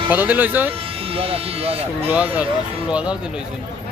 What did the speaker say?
কত দি লইছইন? 16,000, 16,000। 16,000 দি, 16,000 দি লইছইন।